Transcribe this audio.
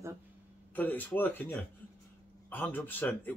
But it's working, yeah. 100%. It